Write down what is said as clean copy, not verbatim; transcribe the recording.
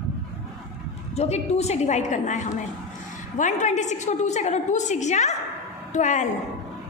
जो कि 2 से डिवाइड करना है हमें। 126 को 2 से करो, 2 6 या 12।